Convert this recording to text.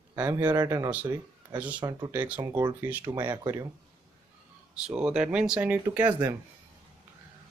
I am here at a nursery. I just want to take some goldfish to my aquarium. So that means I need to catch them.